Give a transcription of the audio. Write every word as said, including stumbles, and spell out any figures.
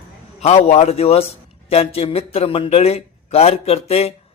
हा वाढदिवस त्यांचे मित्रमंडळी, कार्यकर्ते.